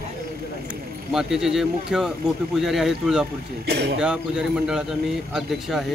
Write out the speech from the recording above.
मातेचे जे मुख्य गोपी पुजारी आहेत तुळजापूरचे, त्या पुजारी मंडळाचा मी अध्यक्ष आहे.